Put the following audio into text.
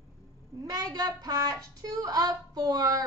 Mega Patch, 2 of 4,